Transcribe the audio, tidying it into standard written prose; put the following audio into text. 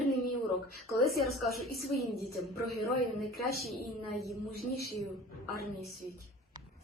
Мій урок. Колись я розкажу і своїм дітям про героїв найкращої і наймужнішої армії в світі.